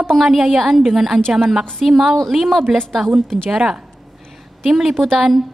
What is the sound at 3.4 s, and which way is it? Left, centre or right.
A woman's voice, centre.